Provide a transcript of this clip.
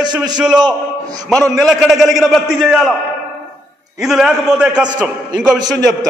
విషయంలో మనం నిలకడగలిగిన భక్తి చేయాల. ఇది లేకపోతే కష్టం. ఇంకో విషయం చెప్తా.